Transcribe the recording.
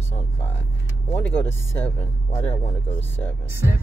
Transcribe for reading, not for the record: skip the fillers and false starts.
It's on 5. I want to go to 7. Why did I want to go to 7?